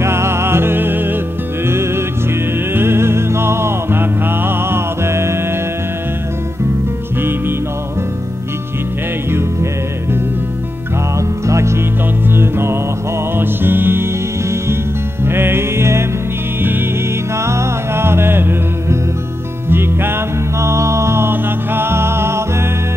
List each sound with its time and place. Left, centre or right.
0.0 s music: right
2.7 s music: right
11.1 s music: right
15.2 s music: right
17.4 s music: right
20.6 s music: right